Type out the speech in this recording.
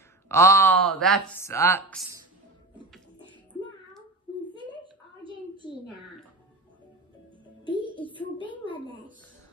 Oh, that sucks. Now we finish Argentina. B is for Bangladesh.